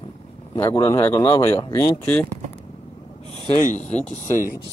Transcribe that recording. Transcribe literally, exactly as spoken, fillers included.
Inaugurando régua nova aí, ó. vinte e seis, vinte e seis, vinte e seis.